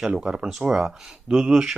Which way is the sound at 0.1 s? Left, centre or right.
Centre.